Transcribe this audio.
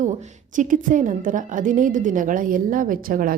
ಚಿಕಿತ್ಸೆಯ ನಂತರ 15 ದಿನಗಳ ಎಲ್ಲ ವೆಚ್ಚಗಳ.